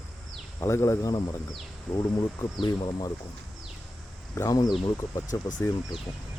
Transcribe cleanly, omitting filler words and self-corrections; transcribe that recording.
அழகழகான மரங்கள், ரோடு முழுக்க புளிய மரமாக இருக்கும். கிராமங்கள் முழுக்க பச்சை பசேல்னு இருக்கும்.